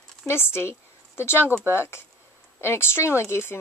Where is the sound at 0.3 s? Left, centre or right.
Left.